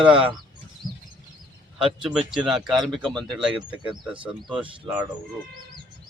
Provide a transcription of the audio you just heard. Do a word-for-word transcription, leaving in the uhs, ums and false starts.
ಅಚ್ಚುಮೆಚ್ಚಿನ ಕಾರ್ಮಿಕ ಮಂತ್ರಿಗಳಾಗಿರ್ತಕ್ಕಂಥ ಸಂತೋಷ್ ಲಾಡ್ ಅವರು.